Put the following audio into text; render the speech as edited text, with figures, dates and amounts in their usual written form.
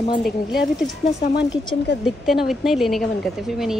सामान देखने के लिए। अभी तो जितना सामान किचन का दिखता है ना उतना ही लेने का मन करता है। फिर मैंने।